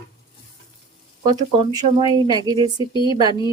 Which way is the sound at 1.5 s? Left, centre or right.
Centre.